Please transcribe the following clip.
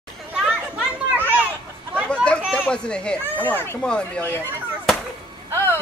One more hit. That wasn't a hit. Come on, come on, Amelia. Oh.